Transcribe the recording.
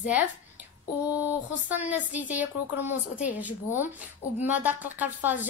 بزاف، وخصوصا الناس اللي تياكلوا كرموس وتيعجبهم، وبمذاق القرفه.